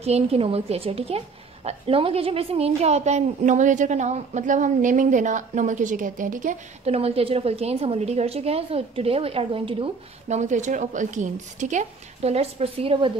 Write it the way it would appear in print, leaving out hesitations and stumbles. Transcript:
Alkane की nomenclature, ठीक है। Nomenclature basic mean क्या होता है? नोमेनक्लेचर का नाम मतलब हम नेमिंग देना नोमेनक्लेचर कहते हैं, ठीक है। तो nomenclature of alkanes हम ऑलरेडी कर चुके हैं। So today we are going to do nomenclature of alkenes, ठीक है। तो let's proceed over.